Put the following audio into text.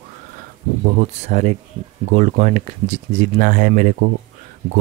बहुत सारे gold coin जीतना है मेरे को।